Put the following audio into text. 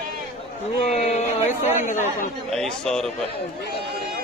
ಇವು 5,000 ಹಂಗೆ ಅದಾವಪ್ಪ. 5,000 ರೂಪಾಯಿ.